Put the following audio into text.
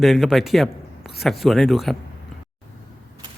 เดินเข้าไปเทียบสัดส่วนให้ดูครับ